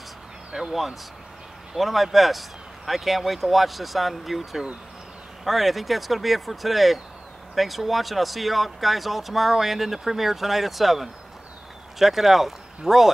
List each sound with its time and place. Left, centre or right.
0.5 s speech: centre
1.8 s speech: centre
5.4 s speech: centre